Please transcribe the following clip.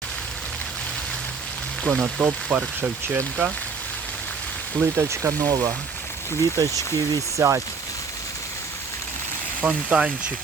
Конотоп, парк Шевченка. Плиточка нова. Квіточки висять. Фонтанчик.